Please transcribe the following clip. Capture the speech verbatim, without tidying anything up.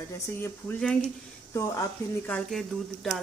जैसे ये फूल जाएंगी तो आप फिर निकाल के दूध डाल।